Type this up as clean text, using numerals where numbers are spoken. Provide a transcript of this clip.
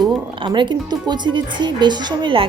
আমরা কিন্তু পৌঁছে গেছি, বেশি সময় লাগে।